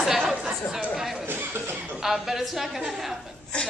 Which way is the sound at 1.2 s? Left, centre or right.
Right.